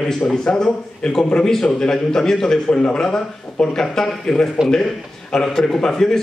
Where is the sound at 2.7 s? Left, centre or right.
Left.